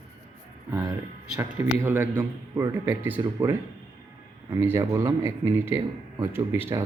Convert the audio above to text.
আর ষাটলিপি হলো একদম পুরোটা প্র্যাকটিসের উপরে। আমি যা বললাম 1 মিনিটে ওই 24টা।